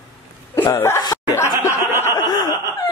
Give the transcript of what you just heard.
Oh, shit.